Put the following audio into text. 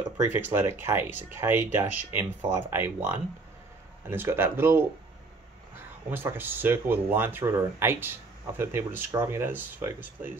The prefix letter K, so K-M5A1, and it's got that little, almost like a circle with a line through it, or an 8, I've heard people describing it as. Focus, please.